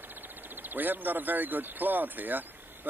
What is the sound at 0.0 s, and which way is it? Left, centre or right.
A man's voice, right.